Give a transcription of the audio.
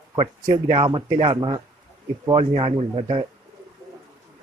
കൊച്ചു ഗ്രാമത്തിലാണ് ഇപ്പോൾ ഞാനുള്ളത്.